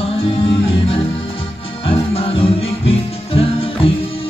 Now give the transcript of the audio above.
Einmal und ich bitte dich.